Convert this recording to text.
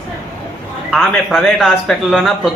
ఆమె ప్రైవేట్ హాస్పిటల్లోన.